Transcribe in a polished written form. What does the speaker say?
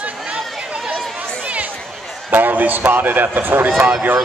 Ball will be spotted at the 45-yard